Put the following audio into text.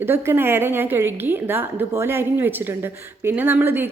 ഇതൊക്കെ നേരെ ഞാൻ കഴുകി ഇതാ ഇതുപോലെ അരിഞ്ഞു വെച്ചിട്ടുണ്ട്. പിന്നെ നമ്മൾ.